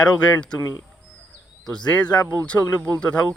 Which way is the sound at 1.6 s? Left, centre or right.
Centre.